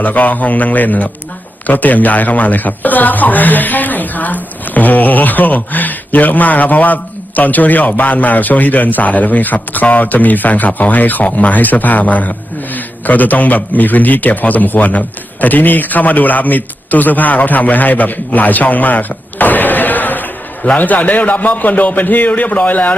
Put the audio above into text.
แล้วก็ห้องนั่งเล่นนะครับ ก็เตรียมย้ายเข้ามาเลยครับ ตัวรับของเราเยอะแค่ไหนคะ โอ้โห เยอะมากครับ เพราะว่าตอนช่วงที่ออกบ้านมาช่วงที่เดินสายแล้วนี่ครับก็จะมีแฟนคลับเขาให้ของมาให้เสื้อผ้ามาครับ ก็จะต้องแบบมีพื้นที่เก็บพอสมควรครับ แต่ที่นี่เข้ามาดูแล้วครับมีตู้เสื้อผ้าเขาทำไว้ให้แบบหลายช่องมากครับ หลังจากได้รับมอบคอนโดเป็นที่เรียบร้อยแล้ว